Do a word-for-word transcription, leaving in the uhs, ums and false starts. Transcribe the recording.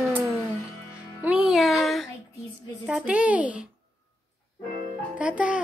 Mia. I like these visits Tati. Tata.